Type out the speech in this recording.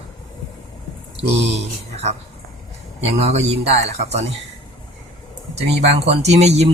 นี่นะครับ อย่างน้อยก็ยิ้มได้แล้วครับ ตอนนี้ จะมีบางคนที่ไม่ยิ้ม